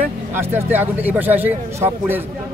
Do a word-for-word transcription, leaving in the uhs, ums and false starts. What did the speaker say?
আস্তে আস্তে আগুন এই বাসায় এসে সব পুড়ে।